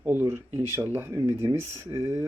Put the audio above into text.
Olur inşallah, ümidimiz.